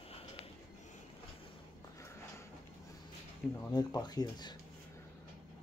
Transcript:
অনেক পাখি আছে।